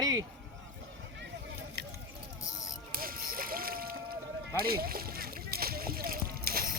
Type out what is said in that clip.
বাড়ি।